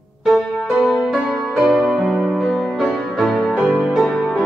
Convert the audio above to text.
(no speech)